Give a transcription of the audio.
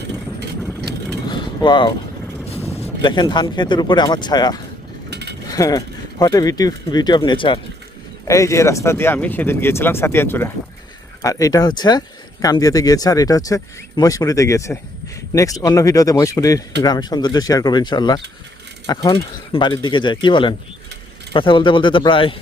Wow, দেখেন ধান ক্ষেতের উপরে আমার ছায়া। What a beauty of nature. এই যে রাস্তা দিয়ে আমি সেদিন গিয়েছিলাম সাতিয়ানচূড়া, আর এটা হচ্ছে কামদিয়াতে গিয়েছে, আর এটা হচ্ছে মহিষমুড়িতে গিয়েছে। নেক্সট অন্য ভিডিওতে মহিষমুড়ির গ্রামের সৌন্দর্য শেয়ার করবো ইনশাল্লাহ। এখন বাড়ির দিকে যাই, কি বলেন? কথা বলতে বলতে তো প্রায়